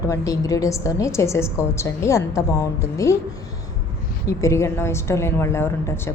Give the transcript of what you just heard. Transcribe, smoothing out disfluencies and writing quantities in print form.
ఇంగ్రీడియంట్స్తోనే చేసేసుకోవచ్చండి, అంత బాగుంటుంది. ఈ పెరుగన్నం ఇష్టం లేని వాళ్ళు ఎవరు ఉంటారు చెప్పండి.